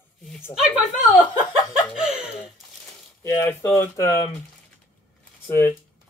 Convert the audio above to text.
9.4! Yeah, I thought so.